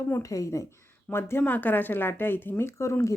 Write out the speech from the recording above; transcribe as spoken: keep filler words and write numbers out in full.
मोठ्याही नाही, मध्यम आकाराच्या लाट्या इथे मी करून घेत.